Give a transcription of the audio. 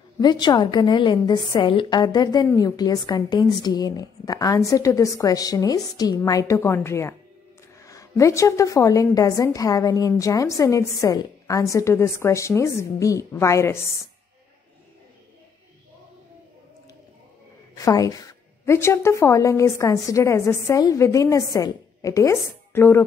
Which organelle in the cell other than nucleus contains DNA? The answer to this question is D. Mitochondria. Which of the following doesn't have any enzymes in its cell? Answer to this question is B. Virus. 5. Which of the following is considered as a cell within a cell? It is chloroplast.